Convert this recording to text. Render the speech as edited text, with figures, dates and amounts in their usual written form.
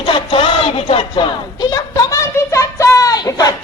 বিচার চাই, বিচার চাই। তিলোত্তমার বিচার চাই। বিচার।